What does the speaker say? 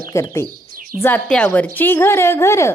करते. जात्यावरची घर घर.